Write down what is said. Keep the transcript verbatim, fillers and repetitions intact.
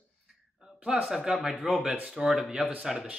Uh, plus, I've got my drill bit stored on the other side of the